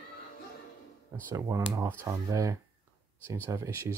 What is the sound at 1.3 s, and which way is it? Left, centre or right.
Speech, centre.